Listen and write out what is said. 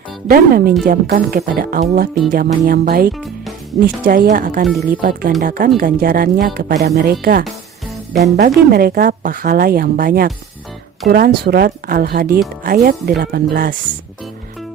Dan meminjamkan kepada Allah pinjaman yang baik, niscaya akan dilipat gandakan ganjarannya kepada mereka, dan bagi mereka pahala yang banyak. Quran Surat Al-Hadid ayat 18.